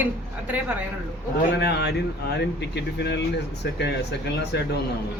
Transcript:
അത്രേ പറയാനുള്ളൂ. അതുപോലെ തന്നെ ആര്യൻ ടിക്കറ്റ് ഫിനാലിൽ സെക്കൻഡ് ലാസ്റ്റ് ആയിട്ട് വന്നതാണ്.